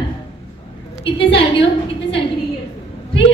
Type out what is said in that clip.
कितने साल के हो? कितने साल की? 3।